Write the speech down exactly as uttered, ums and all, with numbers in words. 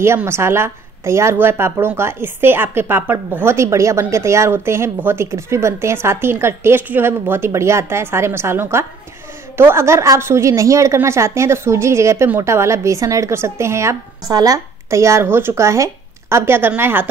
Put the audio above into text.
बढ़िया मसाला तैयार हुआ है पापड़ों का। इससे आपके पापड़ बहुत ही बढ़िया बनके तैयार होते हैं, बहुत ही क्रिस्पी बनते हैं, साथ ही इनका टेस्ट जो है वो बहुत ही बढ़िया आता है सारे मसालों का। तो अगर आप सूजी नहीं ऐड करना चाहते हैं तो सूजी की जगह पे मोटा वाला बेसन ऐड कर सकते हैं आप। मसाला तैयार हो चुका है। अब क्या करना है, हाथों।